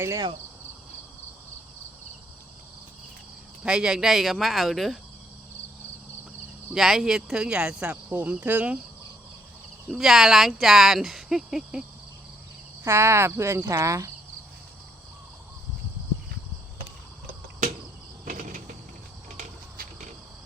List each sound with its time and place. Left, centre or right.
3.6 s speech: centre
6.7 s speech: centre; by 8.8 s right
9.9 s speech: centre
12.8 s speech: right